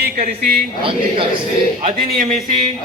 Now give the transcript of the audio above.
ಅಂಗೀಕರಿಸಿ, ಅಧಿನಿಯಮಿಸಿ.